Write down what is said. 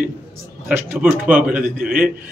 ದಷ್ಟಪುಷ್ಟವಾಗಿ ಬೆಳೆದಿದ್ದೀವಿ.